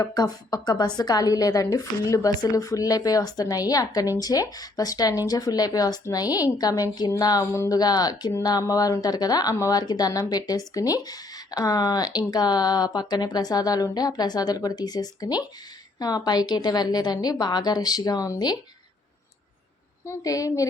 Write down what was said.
ఒక్క బస్సు ఖాళీ లేదండి. ఫుల్ బస్సులు ఫుల్ అయిపోయి వస్తున్నాయి. అక్కడి నుంచే బస్ స్టాండ్ నుంచే ఫుల్ అయిపోయి వస్తున్నాయి. ఇంకా మేము కింద ముందుగా కింద అమ్మవారు ఉంటారు కదా, అమ్మవారికి దండం పెట్టేసుకుని ఇంకా పక్కనే ప్రసాదాలు ఉంటే ఆ ప్రసాదాలు కూడా తీసేసుకుని పైకి అయితే వెళ్ళలేదండి. బాగా రష్గా ఉంది. అంటే మీరు.